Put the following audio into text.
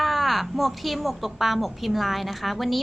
หมวกทีมหมวกตกปลาหมวกพิมพ์ลายนะคะ วันนี้